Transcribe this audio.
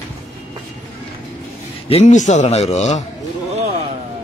ಹೆಂಗ್ ಮಿಸ್ ಆದ್ರಣ್ಣ ಇವರು?